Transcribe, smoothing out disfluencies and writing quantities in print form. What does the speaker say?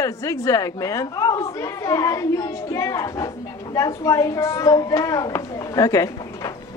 A zigzag, man. Oh, zigzag. It had a huge gap. That's why it slowed down. Okay.